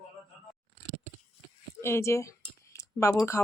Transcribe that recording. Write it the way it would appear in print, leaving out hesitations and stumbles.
এই যে বাবুর খাওয়া।